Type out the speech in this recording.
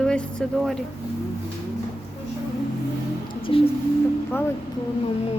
Дивись, це Дорі. Ті щось так валить по одному.